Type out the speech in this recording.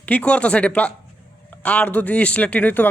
কি করতেছে এটা? আর যদি স্টিলের টিন হইতো।